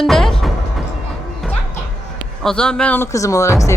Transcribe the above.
Gönder. O zaman ben onu kızım olarak seviyorum.